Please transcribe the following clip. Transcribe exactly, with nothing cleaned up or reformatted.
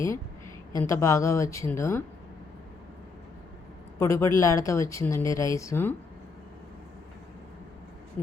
ఎంత బాగా వచ్చిందో, పొడి పొడిలాడుతూ వచ్చిందండి రైసు.